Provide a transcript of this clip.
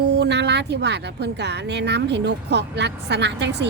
นราธิวาสอะเพิ่นก็แนะนำให้นกเพาะลักษณะจังซี่